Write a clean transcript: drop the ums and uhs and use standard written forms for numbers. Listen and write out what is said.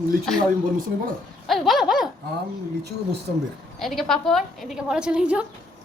লিচু আর মুসম্বি বলো। ওই বলো বলো। আম, লিচু, মুসম্বি। এদিকে পাঁপড়, এদিকে বড় ছেলে। এই।